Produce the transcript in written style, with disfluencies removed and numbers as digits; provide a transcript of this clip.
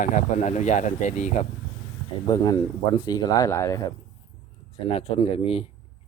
ครับเพิ่นอนุญาตท่านใจดีครับ ให้เบิ่งกันบอลสีก็หลายหลายเลยครับ ชนะชนก็มี